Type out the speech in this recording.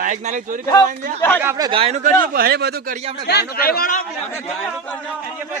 Bike નાલે ચોરી કરવાની છે. કાકા, આપણે ગાયનું કરીએ પછી બધું કરીએ. આપણે ગાયનું કરીએ. આપણે ગાયનું કરીએ.